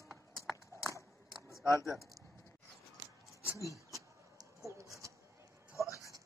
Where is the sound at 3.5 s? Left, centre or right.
Left.